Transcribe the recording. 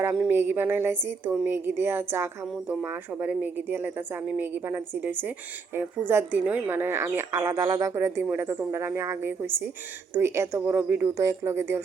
আর আমি ম্যাগি বানাই লাইছি, তো ম্যাগি দিয়া চা খামু। তো মা সবারে ম্যাগি দিয়া লাইতাছে, আমি ম্যাগি বানাচ্ছি। রয়েছে পূজার দিনই, মানে আমি আলাদা আলাদা করে দিম, এটা তো তোমরা আমি আগে কইছি। তো এত বড় ভিডিও তো একলগে দেওয়ার।